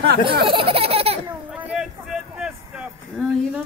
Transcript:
I can't sit in this stuff. You don't.